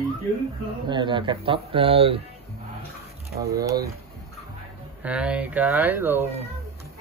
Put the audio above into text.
Này là cặp tóc nơ. Trời ơi, hai cái luôn.